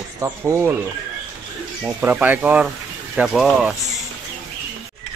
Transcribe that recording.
Stok full. Mau berapa ekor? Udah bos.